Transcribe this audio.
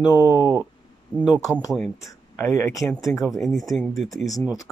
No complaint. I can't think of anything that is not